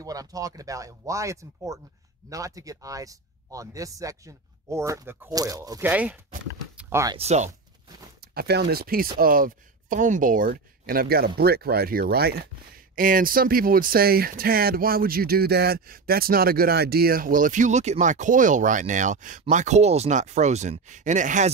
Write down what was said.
What I'm talking about and why it's important not to get ice on this section or the coil, okay? All right, so I found this piece of foam board and I've got a brick right here, right? And some people would say, Tad, why would you do that? That's not a good idea. Well, if you look at my coil right now, my coil's not frozen and it has